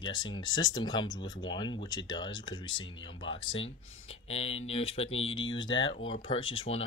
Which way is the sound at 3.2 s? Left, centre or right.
Left.